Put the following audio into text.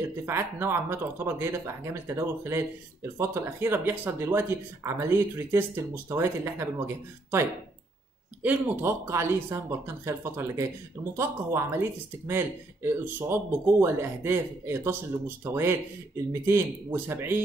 ارتفاعات نوعا ما تعتبر جيدة في احجام التداول خلال الفترة الأخيرة. بيحصل دلوقتي عملية retest المستويات اللي إحنا بنواجهها. طيب إيه المتوقع لسهم بركان خلال الفترة اللي جاية؟ المتوقع هو عملية استكمال الصعود بقوة لأهداف تصل لمستويات ال 270.